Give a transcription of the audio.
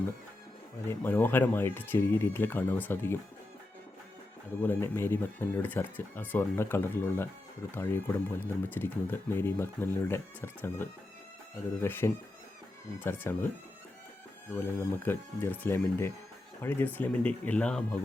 വളരെ മനോഹരമായിട്ട് ചെറിയ രീതിയിൽ കാണാൻ സാധിക്കും. അതുപോലെ തന്നെ മേരി മഗ്ദലനയുടെ ചർച്ച്, ആ സ്വർണ്ണ കളറിലുള്ള ഒരു താഴികക്കുടം പോലെ നിർമ്മിച്ചിരിക്കുന്നത് മേരി മഗ്ദലനയുടെ ചർച്ചാണത്. അതൊരു റഷ്യൻ ചർച്ചാണത്. അതുപോലെ നമുക്ക് ജെറുസലേമിന്റെ, പഴയ ജെറുസലേമിന്റെ എല്ലാ ഭാഗവും.